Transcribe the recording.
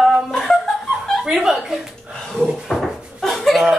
Read a book.